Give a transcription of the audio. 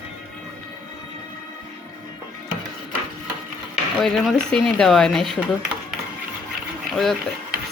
ওইটার মধ্যে চিনি দেওয়া হয় নাই, শুধু ওটাতে।